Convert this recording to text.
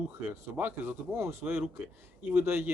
Рухи собаки за допомогою своєї руки і видає.